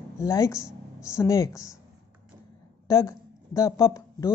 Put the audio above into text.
Likes snakes. Tug the pup.